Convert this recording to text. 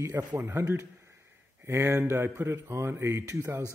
F100, and I put it on a